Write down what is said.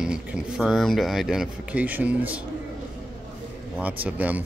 Confirmed identifications, lots of them.